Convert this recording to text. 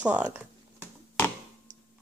Plug.